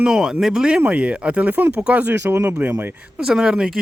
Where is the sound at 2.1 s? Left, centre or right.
Right.